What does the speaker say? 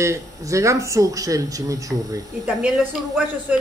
זה גם סוג של צ'ימיצ'ורי. Y también los uruguayos.